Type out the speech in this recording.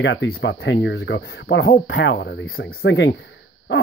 I got these about 10 years ago. Bought a whole pallet of these things, thinking, oh,